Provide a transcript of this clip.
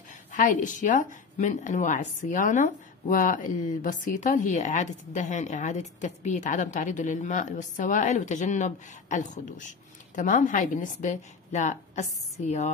هاي الأشياء من أنواع الصيانة والبسيطة اللي هي إعادة الدهن، إعادة التثبيت، عدم تعريضه للماء والسوائل، وتجنب الخدوش. تمام، هاي بالنسبة للصيانة.